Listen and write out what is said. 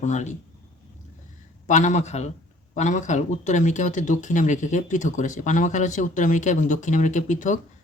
প্রণালী। পানামা খাল। পানামা খাল উত্তর আমেরিকা হতে দক্ষিণ আমেরিকাকে পৃথক করেছে। পানামা খাল হচ্ছে উত্তর আমেরিকা এবং দক্ষিণ আমেরিকাকে পৃথক।